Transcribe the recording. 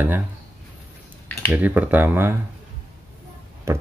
Jadi pertama.